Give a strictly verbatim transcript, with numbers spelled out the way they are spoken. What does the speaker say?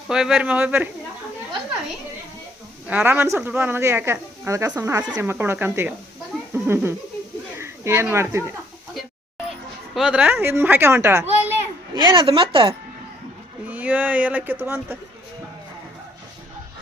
ಹೋಯ್ ಬರ್ರಿ ಮಾ, ಹೋಯ್ ಬರ್ರಿ. ಆರಾಮ ಅನ್ಸಲ್ ಬಿಡುವ ನನಗೆ ಯಾಕ, ಅದಕ್ಕೆ ಸುಮ್ಮನೆ ಹಾಸಿ ಮಕ್ಕಳಕಂತೀಗ. ಏನು ಮಾಡ್ತಿದ್ದೆ? ಹೋದ್ರ ಇದನ್ನ ಹಾಕೆ ಹೊಂಟಾಳ. ಏನದು ಮತ್ತೆ? ಅಯ್ಯೋ, ಎಲ್ಲ ಕಿತ್ಕೊಂತ.